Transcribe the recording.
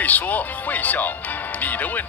说会笑，你的问。